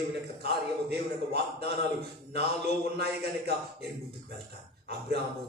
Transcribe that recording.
యొక్క కార్యము, దేవుని యొక్క వాగ్దానాలు నాలో ఉన్నాయి కనుక నేను ముందుకు వెళ్తాను. అబ్రాహాము.